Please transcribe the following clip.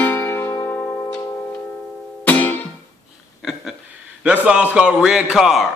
That song's called Red Car.